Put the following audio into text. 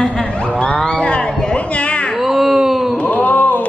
Wow. Dữ nha.